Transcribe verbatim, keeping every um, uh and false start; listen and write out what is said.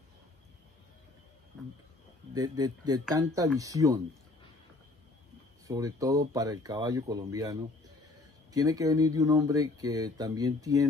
De, de, de tanta visión, sobre todo para el caballo colombiano, tiene que venir de un hombre que también tiene.